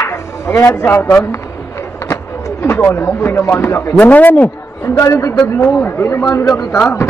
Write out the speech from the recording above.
Lagyan natin sa karton. Hindi ko alam mo, buhay naman lang kita. Yan na yan eh. Ang galing dagdag mo, buhay naman lang kita.